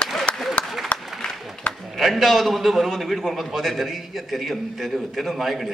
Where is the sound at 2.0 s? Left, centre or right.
Centre.